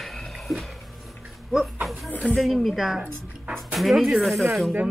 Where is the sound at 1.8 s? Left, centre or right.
Centre.